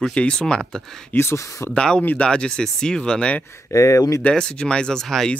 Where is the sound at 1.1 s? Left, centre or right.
Left.